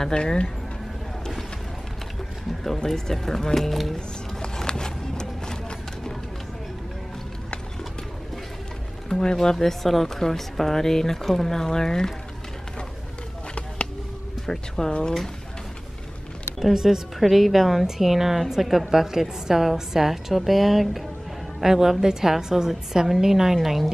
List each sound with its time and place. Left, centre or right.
0.0 s speech: left
2.9 s speech: centre
3.9 s a sound: left
9.1 s speech: left
14.4 s speech: centre
14.9 s speech: left
16.7 s a woman's voice: centre
17.2 s a woman's voice: centre